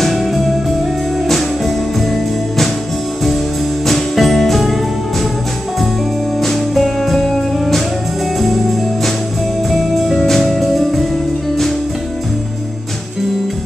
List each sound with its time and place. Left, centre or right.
0.0 s music: centre
3.8 s music: centre
6.4 s music: centre
9.7 s music: centre